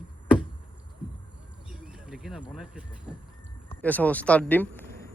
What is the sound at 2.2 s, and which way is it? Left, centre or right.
Speech, centre.